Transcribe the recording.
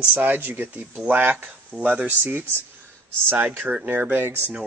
Inside you get the black leather seats, side curtain airbags, no